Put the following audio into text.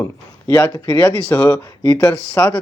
यात फिर्यादीसह इतर 7.